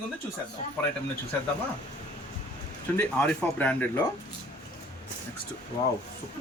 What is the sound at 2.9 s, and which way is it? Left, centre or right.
Speech, centre.